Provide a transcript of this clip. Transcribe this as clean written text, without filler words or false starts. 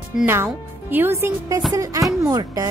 Now, using pestle and mortar,